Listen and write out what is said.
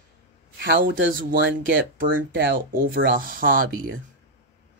How does one get burnt out over a hobby?